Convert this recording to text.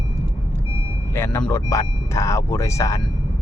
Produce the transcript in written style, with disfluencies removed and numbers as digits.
แล่นนำรถบัสถ้าเอาผู้โดยสาร